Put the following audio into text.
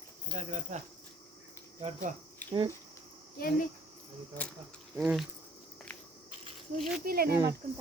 అది పట్టుకో. ఏంది? నువ్వు చూపిలే, నేను పట్టుకుంటా.